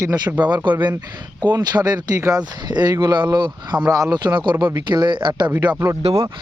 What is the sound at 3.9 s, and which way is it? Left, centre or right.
Speech, right.